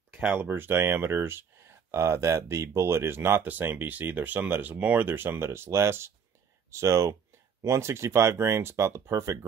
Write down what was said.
calibers, diameters, that the bullet is not the same BC. There's some that is more, there's some that is less. So 165 grains, about the perfect.